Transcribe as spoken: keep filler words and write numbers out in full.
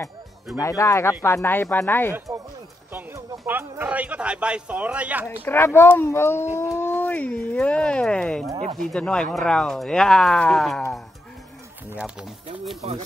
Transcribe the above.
ที่ไหนได้ครับปลาในปลาใน ต้องอะไรก็ถ่ายใบสอระยะ ครับผมโอ้ยนี่เอ้ย FC ตัวน้อยของเราเนี่ย นี่ครับผม